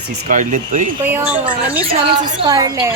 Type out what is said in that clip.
Si Scarlett, uy. Kuya nga, na-miss namin si Scarlett.